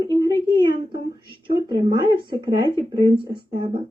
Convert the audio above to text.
Інгредієнтом, що тримає в секреті принц Естебан.